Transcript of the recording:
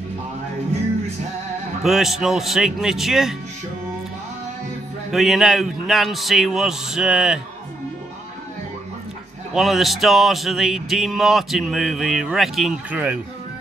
Personal signature. Well, you know, Nancy was one of the stars of the Dean Martin movie, Wrecking Crew.